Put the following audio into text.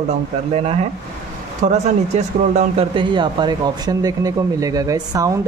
Down कर लेना है। थोड़ा सा नीचे स्क्रॉल डाउन करते ही यहाँ पर एक ऑप्शन देखने को मिलेगा गाइस, साउंड।